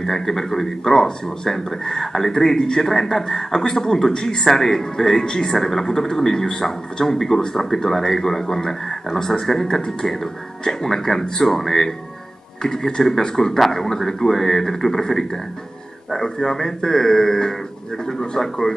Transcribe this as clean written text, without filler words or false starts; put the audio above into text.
Anche mercoledì prossimo, sempre alle 13:30. A questo punto ci sarebbe l'appuntamento con il New Sound. Facciamo un piccolo strappetto alla regola con la nostra scaletta. Ti chiedo, c'è una canzone che ti piacerebbe ascoltare, una delle tue preferite? Ultimamente mi è piaciuto un sacco il